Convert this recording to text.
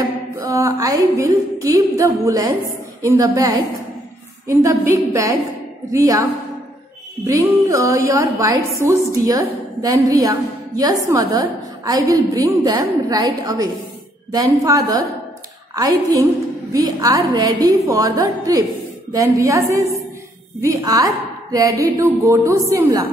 I will keep the woolens in the bag, in the big bag. Riya, bring your white shoes, dear. Then Riya, yes mother, I will bring them right away. Then father, I think we are ready for the trip. Then Riya says, we are ready to go to Simla.